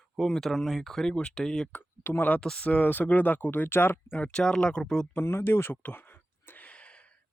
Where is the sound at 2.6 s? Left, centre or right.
Left.